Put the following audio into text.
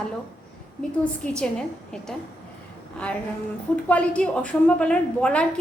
ভালো মিতুস কিচেনের এটা। আর ফুড কোয়ালিটি অসম্ভব ভালো, বলার।